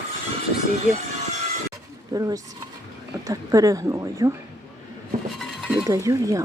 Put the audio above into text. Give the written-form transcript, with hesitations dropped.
У сусідів. Тепер ось отак перегною додаю в яму.